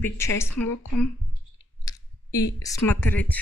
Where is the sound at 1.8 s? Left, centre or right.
Centre.